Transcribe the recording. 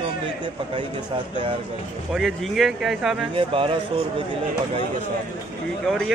हम बेचते हैं पकाई के साथ तैयार करके। और ये झींगे क्या हिसाब है? झींगे 1200 रुपये किलो पकाई के साथ। ठीक है। और ये